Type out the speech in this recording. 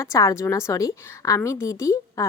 চারজনা sorry, আমি, দিদি।